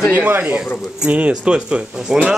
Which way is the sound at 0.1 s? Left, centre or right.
Right.